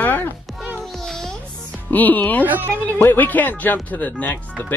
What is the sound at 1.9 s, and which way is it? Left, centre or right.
Speech, left.